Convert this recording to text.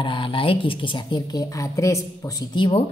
la x que se acerque a 3 positivo.